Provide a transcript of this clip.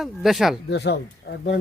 দেশাল। দেশাল একবার।